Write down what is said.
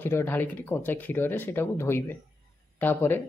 କ୍ଷୀର ଢାଳିକିରି କଞ୍ଚା କ୍ଷୀରରେ ସେଇଟାକୁ ଧୋଇବେ। ତାପରେ।